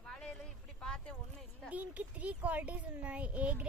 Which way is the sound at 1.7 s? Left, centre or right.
Centre.